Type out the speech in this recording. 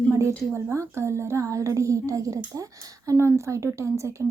ಮಾಡಿರ್ತೀವಲ್ವ, colour already ಹೀಟಾಗಿರುತ್ತೆ. And ಒಂದು 5 to 10 seconds.